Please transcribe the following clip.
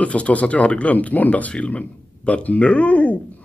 Förstås att jag hade glömt måndagsfilmen. But no!